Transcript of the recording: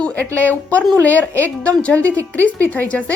એટલે ઉપરનું લેયર એકદમ જલ્દીથી ક્રિસ્પી થઈ જશે.